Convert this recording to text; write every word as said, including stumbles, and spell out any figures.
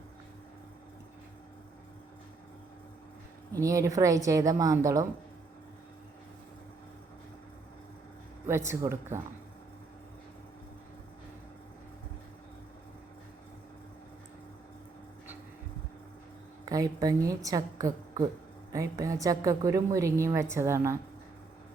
ഇനി ഒരു ഫ്രൈ ചെയ്ത മാന്തളും വെച്ച് കൊടുക്കുക. കയ്പങ്ങി ചക്കക്കു കയ്പങ്ങ ചക്കക്കുരു മുരിങ്ങയും വെച്ചതാണ്.